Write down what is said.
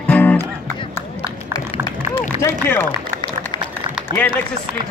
Thank you. Yeah, nächstes Lied.